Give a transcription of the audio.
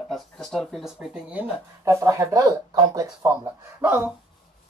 Crystal field splitting in tetrahedral complex formula. Now,